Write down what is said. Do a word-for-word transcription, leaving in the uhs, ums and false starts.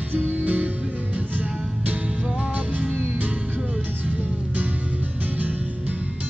Deep inside, far beneath the current's flow.